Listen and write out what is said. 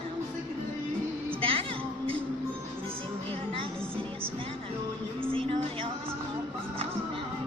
Savannah. So see, we are not the city of Savannah. So you know they always call the city of Savannah.